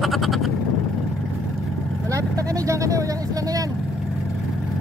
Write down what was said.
Malapit na kami, dyan kami, yung isla na yan.